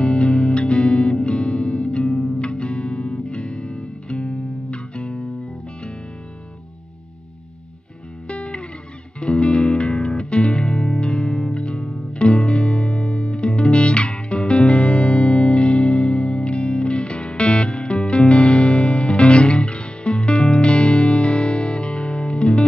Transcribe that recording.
(no speech)